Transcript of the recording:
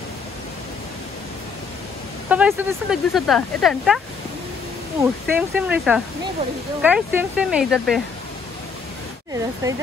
तपाईँ यस्तो त्यस्तो देख्दैछ त, यता हेर्नु त। ऊ सेम सेम रहेछ guys, same same है इधर पे। रास्ता इधर।